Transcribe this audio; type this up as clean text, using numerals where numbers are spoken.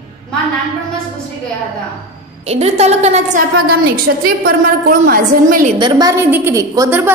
માં નાનપણમાં જ ગુજરી ગયા હતા. ઈડર તાલુકાના ચાપા ગામની ક્ષત્રિય પરમાર કુળમાં જન્મેલી દરબારની દીકરી કોદરબા.